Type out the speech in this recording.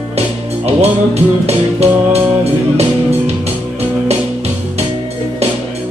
I want a perfect body.